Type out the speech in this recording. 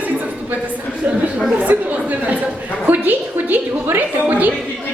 Ходіть, ходіть, говорити, ходіть.